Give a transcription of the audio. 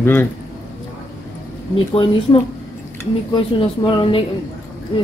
Bili. Mi koji nismo, mi koji su nas morali.